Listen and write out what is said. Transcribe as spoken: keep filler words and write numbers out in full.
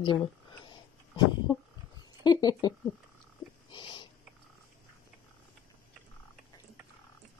Дима.